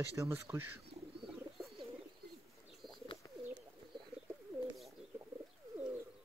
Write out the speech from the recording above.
Açtığımız kuş.